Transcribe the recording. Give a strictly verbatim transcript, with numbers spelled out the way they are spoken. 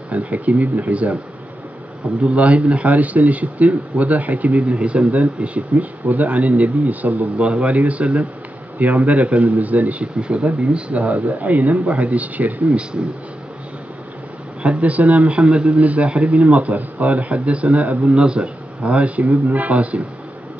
An Hakim ibn Hizam. Abdullah ibn Haris'ten işittim. O da Hakim ibn Hizam'dan işitmiş. O da anin Nebi sallallahu aleyhi ve sellem. Peygamber Efendimiz'den işitmiş o da. Bimisli hâzâ. Aynen bu hadis-i şerifin mislidir. Haddesena Muhammed ibn Bahr ibn Matar. Kâle haddesena Ebu Nazar. Haşim ibn Kasım.